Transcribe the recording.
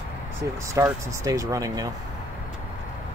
See if it starts and stays running now.